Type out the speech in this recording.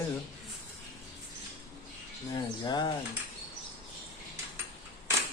Ayan, oh. Ayan.